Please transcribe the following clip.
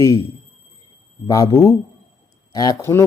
বাবু, এখনো।